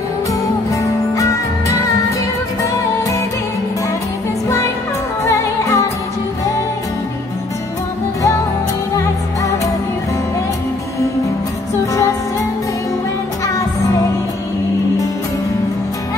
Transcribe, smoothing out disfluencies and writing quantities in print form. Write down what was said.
I love you, baby, and if it's quite alright, I need you, baby, to warm the lonely nights. I love you, baby. So trust in me when I say.